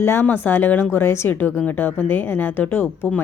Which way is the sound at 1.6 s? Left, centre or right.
Left.